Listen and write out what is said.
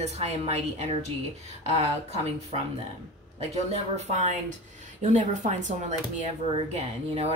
This high and mighty energy coming from them. Like, you'll never find someone like me ever again. You know what